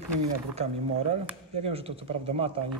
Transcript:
Pięknymi nadrukami Morel. Ja wiem, że to co prawda mata, nie